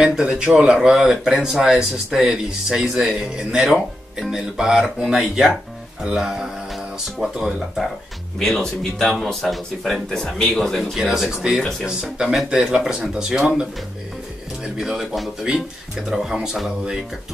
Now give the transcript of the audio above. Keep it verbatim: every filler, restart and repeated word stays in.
De hecho, la rueda de prensa es este dieciséis de enero en el bar Una y Ya a las cuatro de la tarde. Bien, los invitamos a los diferentes amigos de los medios de comunicación. Exactamente, es la presentación de, de, del video de Cuando Te Vi, que trabajamos al lado de Cactus.